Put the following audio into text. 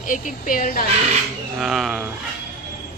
एक एक पेयर डाले. हाँ.